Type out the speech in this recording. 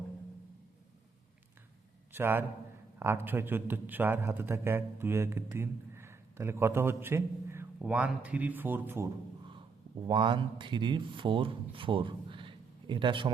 4, 8 6 14, 4, হাতে থাকে 1, 2 1 3, তাহলে কত হচ্ছে? 1344, 1344। এটা সমান।